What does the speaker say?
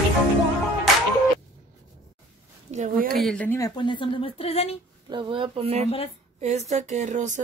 Ok, el Dani me pone sombras más tres, Dani. Le voy a poner sombras. Esta que es rosa.